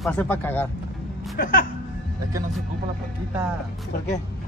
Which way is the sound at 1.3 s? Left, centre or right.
Left.